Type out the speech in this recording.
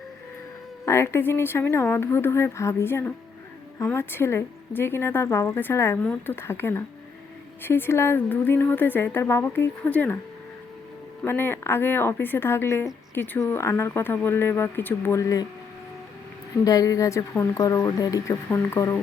আর একটা জিনিস আমি না অদ্ভুত হয়ে ভাবি জানো, আমার ছেলে যে কিনা তার বাবাকে ছাড়া এক মুহূর্ত থাকে না, সেই ছেলে আজ দুদিন হতে চায় তার বাবাকেই খোঁজে না। মানে আগে অফিসে থাকলে কিছু আনার কথা বললে বা কিছু বললে ড্যাডির কাছে ফোন করো, ড্যাডিকে ফোন করো।